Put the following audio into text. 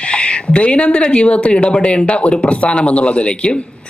ദൈനംദിന ജീവിതത്തിൽ ഇടപെടേണ്ട ഒരു പ്രസ്ഥാനം എന്നുള്ളതിലേക്ക്.